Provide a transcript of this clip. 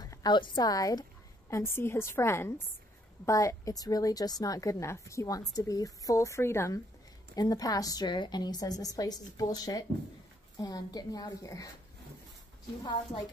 Outside and see his friends, but it's really just not good enough. He wants to be full freedom in the pasture, and he says this place is bullshit and get me out of here. Do you have like